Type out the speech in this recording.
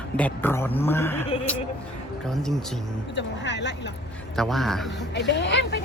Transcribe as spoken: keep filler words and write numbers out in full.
แดดร้อนมาก ร้อนจริง กูจะมาหายละอีหรอ ๆ แต่ว่า ไอ้แบงไป